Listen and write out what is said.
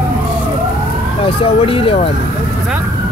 So what are you doing? What's up?